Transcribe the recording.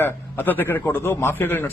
10 ಎಕರೆ ಕೊಡೋದು ಮಾಫಿಯಾಗಳು.